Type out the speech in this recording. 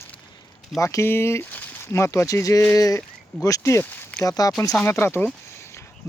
बाकी महत्त्वाची जे गोष्टी आहेत त्या आता आपण सांगत राहतो.